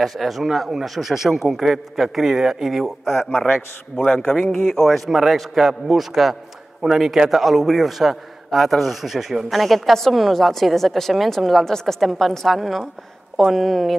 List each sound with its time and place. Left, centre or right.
0.0 s a man's voice: centre
3.9 s a man's voice: left; by 13.9 s centre